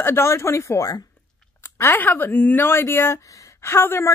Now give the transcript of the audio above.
$1.24. I have no idea how they're